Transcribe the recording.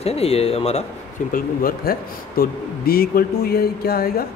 है, ये हमारा सिंपल वर्क है। तो D equal to ये क्या आएगा?